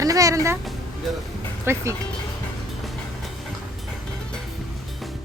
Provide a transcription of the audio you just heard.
എന്റെ പേരെന്താ? റഫീഖ്.